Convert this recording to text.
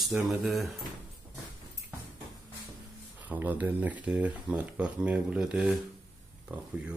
Sistemidir. Xaladelnikdir, mətbəx mebelidir. Bax bu.